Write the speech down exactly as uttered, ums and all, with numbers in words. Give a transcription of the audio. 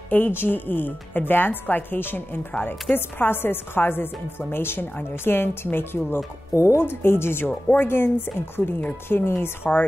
A G E, Advanced Glycation End Product. This process causes inflammation on your skin to make you look old, ages your organs, including your kidneys, heart,